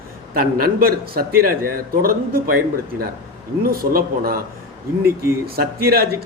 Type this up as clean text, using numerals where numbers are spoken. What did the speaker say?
தன் நண்பர் சத்யராஜை தொடர்ந்து பயன்படுத்தினார். இன்னும் சொல்லப்போனால் இன்னைக்கு சத்யராஜுக்கு